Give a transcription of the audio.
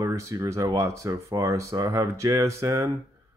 The receivers I watched so far. So I have JSN.